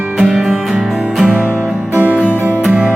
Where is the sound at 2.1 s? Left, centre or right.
Right.